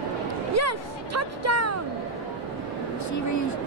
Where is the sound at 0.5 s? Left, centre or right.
Right.